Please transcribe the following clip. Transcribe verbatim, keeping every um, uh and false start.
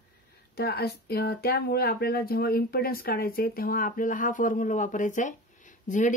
तर त्यामुळे आपल्याला जेव्हा इम्पिडन्स काढायचे तेव्हा आपल्याला हा फॉर्म्युला वापरायचा आहे. झेड.